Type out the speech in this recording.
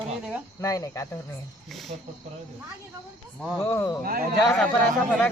नाही नाही, कातवर नाही. हो, ज्या सापराचा फणा.